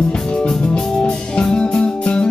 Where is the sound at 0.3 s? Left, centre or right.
Centre.